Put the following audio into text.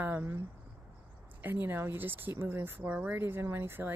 And you know, you just keep moving forward even when you feel like